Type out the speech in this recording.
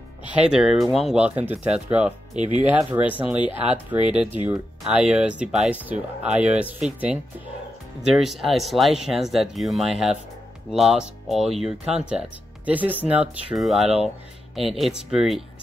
Hey there everyone, welcome to TechGrove. If you have recently upgraded your iOS device to iOS 15, there's a slight chance that you might have lost all your contacts. This is not true at all, and it's very